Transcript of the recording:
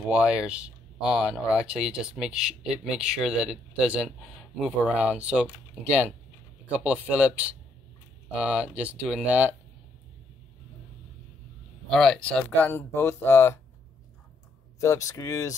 Wires on, or actually just make sure that it doesn't move around. So again, a couple of Phillips, just doing that. All right, so I've gotten both Phillips screws.